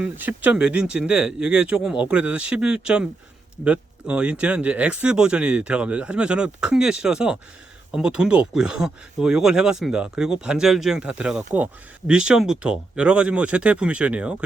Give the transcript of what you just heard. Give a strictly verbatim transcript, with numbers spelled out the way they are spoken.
십 점 몇 인치인데 이게 조금 업그레이드해서 십일 점 몇 어, 인치는 이제 X 버전이 들어갑니다. 하지만 저는 큰 게 싫어서 뭐 돈도 없고요. 요걸 해봤습니다. 그리고 반자율 주행 다 들어갔고 미션부터 여러 가지 뭐 ZF 미션이에요.